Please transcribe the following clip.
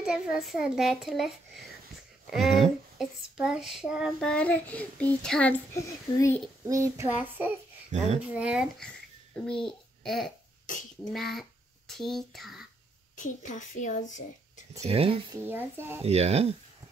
There was a necklace, and it's special about it because we press it and then Tita feels it. Tita feels it. Yeah.